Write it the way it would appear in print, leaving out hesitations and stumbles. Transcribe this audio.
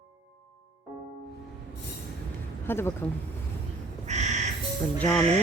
Hadi bakalım. Böyle caminin.